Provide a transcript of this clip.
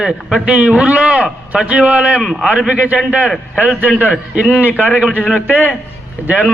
ప్రతి ఊర్లో సచివాలయం, RBK centre, health centre, ఇన్ని కార్యక్రమాలు చేసిన వ్యక్తి జగన్.